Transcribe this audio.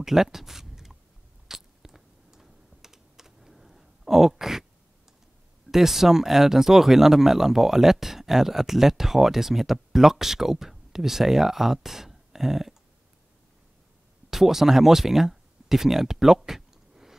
Let. Och det som är den stora skillnaden mellan var och let är att let har det som heter block scope. Det vill säga att två sådana här måsvingar definierar ett block.